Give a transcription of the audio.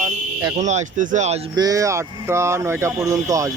এখনও আসতেছে, আসবে 8টা 9টা পর্যন্ত আসবে।